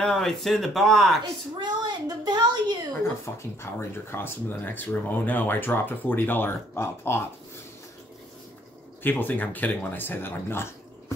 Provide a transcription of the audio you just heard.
No, it's in the box. It's ruined the value. I got a fucking Power Ranger costume in the next room. Oh no, I dropped a $40 pop. People think I'm kidding when I say that. I'm not.